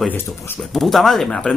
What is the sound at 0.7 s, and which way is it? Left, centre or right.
Speech, centre.